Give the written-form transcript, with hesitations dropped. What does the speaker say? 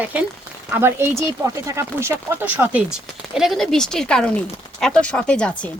দেখেন আবার এই যে এই পটে থাকা পুঁইশাক কত সতেজ, এটা কিন্তু বৃষ্টির কারণেই এত সতেজ আছে।